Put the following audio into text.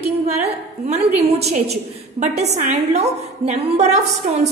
ద్వారా మనం రిమూవ్ చేయొచ్చు. But శాండ్లో number of stones.